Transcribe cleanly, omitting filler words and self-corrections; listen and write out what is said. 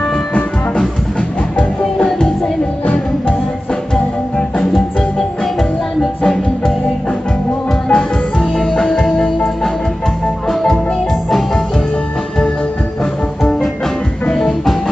รักกันคือเราดีใจเวลาเรามาเจอกันคิดถึงกันในเวลาไม่เจอกันเลย I wanna see you, oh, I'm missing you, baby.